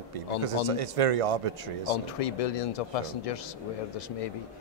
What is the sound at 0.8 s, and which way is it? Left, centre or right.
Speech, right.